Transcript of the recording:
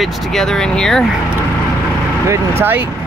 Together in here, good and tight.